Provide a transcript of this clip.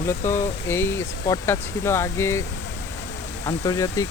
মূলত এই স্পটটা ছিল আগে আন্তর্জাতিক।